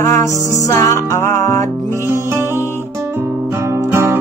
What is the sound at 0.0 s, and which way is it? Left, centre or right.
Music, left.